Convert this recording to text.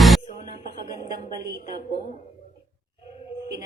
So, napakagandang balita po.